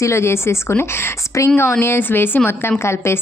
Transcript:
చేసేసుకుని spring onions వేసి మొత్తం కలిపేసి.